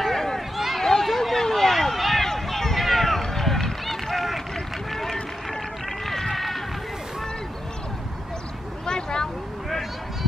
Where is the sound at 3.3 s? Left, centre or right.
Centre.